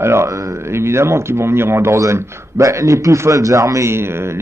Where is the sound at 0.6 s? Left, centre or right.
Right.